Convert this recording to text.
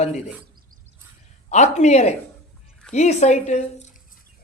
ಬಂದಿದೆ. ಆತ್ಮೀಯರೇ, ಈ ಸೈಟ್.